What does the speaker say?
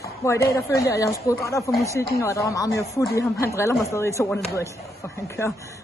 Hvor i dag, der følte jeg, at jeg har skruet godt op for musikken, og der var meget mere fut i ham. Han driller mig stadig i toerne, det ved jeg ikke, hvorfor han gør.